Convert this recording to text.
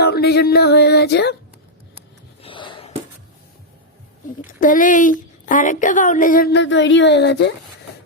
ফাউন্ডেশনটা হয়ে গেছে। তাহলে এই আরেকটা ফাউন্ডেশনটা তৈরি হয়ে গেছে।